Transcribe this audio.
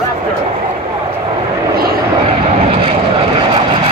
Raptor.